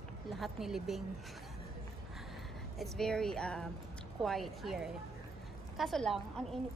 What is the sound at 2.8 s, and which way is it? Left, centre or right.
A woman's voice, centre.